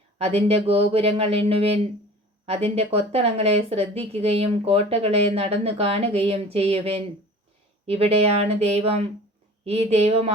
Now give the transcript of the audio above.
അതിന്റെ ഗോപുരങ്ങൾ എണ്ണുവിൻ. അതിന്റെ കൊത്തളങ്ങളെ ശ്രദ്ധിക്കുകയും കോട്ടകളെ നടന്നു കാണുകയും ചെയ്യുവിൻ. ഇവിടെയാണ് ദൈവം, ഈ ദൈവം.